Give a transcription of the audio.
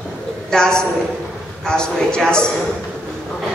Last way, last way, just.